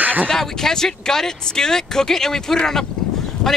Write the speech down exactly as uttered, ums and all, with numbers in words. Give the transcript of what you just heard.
After that, we catch it, gut it, skin it, cook it, and we put it on a on a